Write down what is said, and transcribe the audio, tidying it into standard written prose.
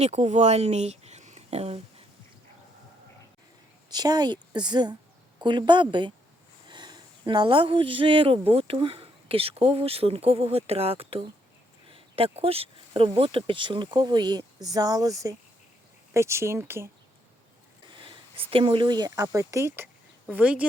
Лікувальний. Чай з кульбаби налагоджує роботу кишково-шлункового тракту, також роботу підшлункової залози, печінки, стимулює апетит, виділення.